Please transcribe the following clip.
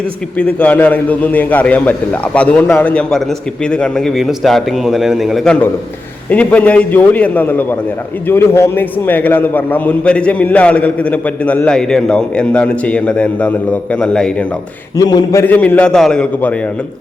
Skip ചെയ്ത് കാണുകയാണെങ്കിൽ ഇതൊന്നും നിങ്ങൾക്ക് അറിയാൻ പറ്റില്ല. അപ്പോൾ അതുകൊണ്ടാണ് ഞാൻ പറയുന്നത് സ്കിപ്പ് ചെയ്ത് കാണണമെങ്കിൽ വീണ്ടും സ്റ്റാർട്ടിങ് മുതൽ തന്നെ നിങ്ങൾ കണ്ടോളൂ. ഇനിയിപ്പോൾ ഞാൻ ഈ ജോലി എന്താണെന്നുള്ളത് പറഞ്ഞുതരാം. ഈ ജോലി ഹോം നേഴ്സിംഗ് മേഖല എന്ന് പറഞ്ഞാൽ മുൻപരിചയമില്ല ആളുകൾക്ക് ഇതിനെപ്പറ്റി നല്ല ഐഡിയ ഉണ്ടാവും, എന്താണ് ചെയ്യേണ്ടത് എന്താണെന്നുള്ളതൊക്കെ നല്ല ഐഡിയ ഉണ്ടാവും. ഇനി മുൻപരിചയമില്ലാത്ത ആളുകൾക്ക് പറയുകയാണ്,